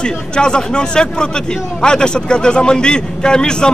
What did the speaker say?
چا زخمیان سیک پروت دي، آیا دهشتګرد زمن دي که میش.